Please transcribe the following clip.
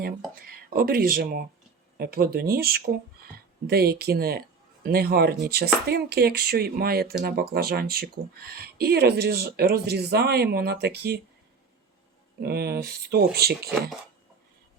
Обріжемо плодоніжку, деякі негарні частинки, якщо маєте на баклажанчику, і розрізаємо на такі стовпчики.